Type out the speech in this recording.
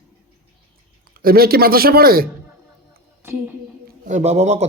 এই মেয়ে কি মাদ্রাসায় পড়ে? জি। বাবা মা।